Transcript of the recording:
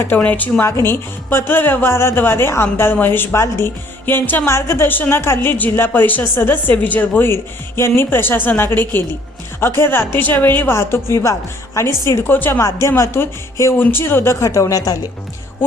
हटवण्याची मागणी पत्रव्यवहाराद्वारे आमदार महेश बालदी यांच्या मार्गदर्शनाखाली जिल्हा परिषद सदस्य विजय भोईर यांनी प्रशासनाकडे केली. अखेर रात्रीच्या वेळी वाहतूक विभाग आणि सिडकोच्या माध्यमातून हे उंचीरोधक हटवण्यात आले.